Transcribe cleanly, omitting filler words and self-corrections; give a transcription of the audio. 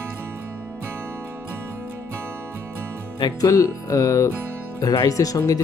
actual রাইসের সঙ্গে যে